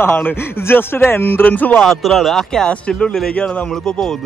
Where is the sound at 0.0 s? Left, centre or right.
Centre.